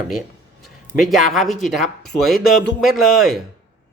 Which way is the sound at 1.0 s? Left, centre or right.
Centre.